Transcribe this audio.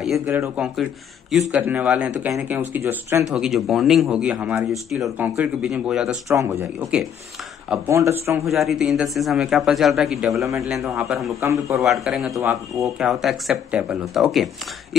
Highest grade of concrete use करने वाले हैं तो कहीं ना कहीं उसकी जो स्ट्रेंथ होगी, जो बॉन्डिंग होगी हमारे जो स्टील और कंक्रीट के बीच में, बहुत ज्यादा स्ट्रांग हो जाएगी। ओके, अब बॉन्ड स्ट्रांग हो जा रही है तो in the sense हमें क्या पता चल रहा है कि डेवलपमेंट लेंथ वहां पर हम लोग कम भी प्रोवाइड करेंगे तो वहाँ वो क्या होता है, एक्सेप्टेबल होता है। ओके।